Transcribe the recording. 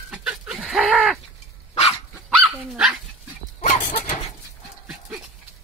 Xem nào.